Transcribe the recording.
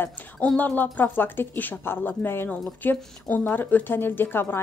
Onlarla profilaktik iş aparılıb. Müəyyən olunub ki, onlar ötən il dekabr ayında